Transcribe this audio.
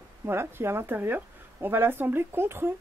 voilà, qui est à l'intérieur, on va l'assembler contre